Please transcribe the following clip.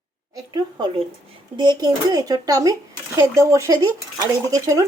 একটু হলুদ দিয়ে কিন্তু এঁচোড়টা আমি সেদ্ধ বসে দিই। আর এইদিকে চলুন।